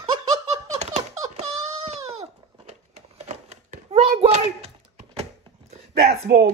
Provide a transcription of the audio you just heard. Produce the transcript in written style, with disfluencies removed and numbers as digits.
Wrong way! That's more